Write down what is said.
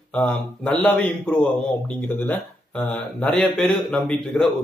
நல்லாவே இம்ப்ரூவ் ஆகும் அப்படிங்கிறதுல நிறைய பேர் நம்பிட்டு இருக்கிற ஒரு